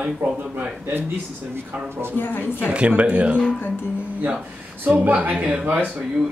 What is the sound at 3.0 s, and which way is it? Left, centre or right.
Speech, right.